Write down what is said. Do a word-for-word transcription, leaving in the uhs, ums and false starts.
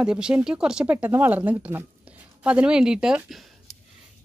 മതി. പക്ഷേ എനിക്ക് കുറച്ച് പെട്ടെന്ന് വളർന്ന് കിട്ടണം. അപ്പോൾ അതിന് വേണ്ടിയിട്ട്.